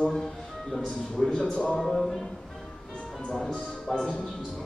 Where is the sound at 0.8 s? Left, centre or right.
Centre.